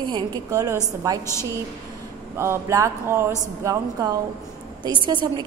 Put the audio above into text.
हैं उनके colours, white sheep, black horse, brown cow. तो इस तरह से हमने।